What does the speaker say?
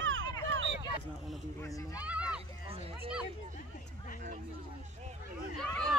Does not want to be here anymore.